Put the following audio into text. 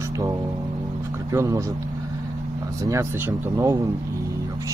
Что Скорпион может заняться чем-то новым и вообще.